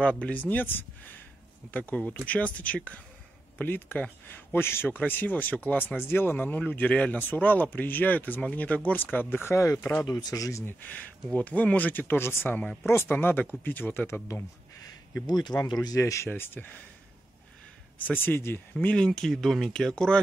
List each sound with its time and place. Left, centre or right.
0.0 s speech: centre
4.3 s a man's voice: left
4.9 s speech: left
9.5 s speech: left
10.1 s speech: left
10.6 s a man's voice: left
13.1 s speech: left
15.5 s speech: left
16.3 s speech: left
18.2 s speech: left
18.9 s speech: centre
19.3 s speech: centre